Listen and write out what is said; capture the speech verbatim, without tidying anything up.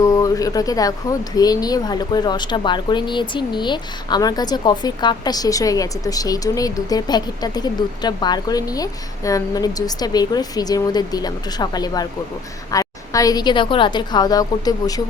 ওটাকে দেখো ধুয়ে নিয়ে ভালো করে রসটা বার করে নিয়েছি। নিয়ে আমার কাছে কফির কাপটা শেষ হয়ে গেছে, তো সেই জন্য এই দুধের প্যাকেটটা থেকে দুধটা বার করে নিয়ে মানে জুসটা বের করে ফ্রিজের মধ্যে দিলাম, ওটা সকালে বার করবো। আর আর এদিকে দেখো রাতের খাওয়া দাওয়া করতে বসে।